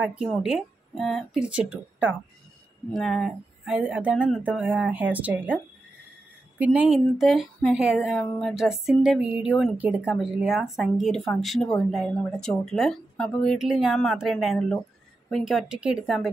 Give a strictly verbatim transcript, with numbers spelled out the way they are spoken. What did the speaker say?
ബാക്കി മുടി പിരിച്ചിട്ടു കേട്ടോ. അതാണ് ഇന്നത്തെ ഹെയർ സ്റ്റൈല്. പിന്നെ ഇന്നത്തെ ഹെയർ ഡ്രസ്സിന്റെ വീഡിയോ എനിക്ക് എടുക്കാൻ പറ്റില്ല. സംഗി ഒരു ഫംഗ്ഷന് പോയിട്ടുണ്ടായിരുന്നു ഇവിടെ ചോട്ടിൽ. അപ്പോൾ വീട്ടിൽ ഞാൻ മാത്രമേ ഉണ്ടായിരുന്നുള്ളൂ. അപ്പോൾ എനിക്ക് ഒറ്റയ്ക്ക് എടുക്കാൻ പറ്റില്ല.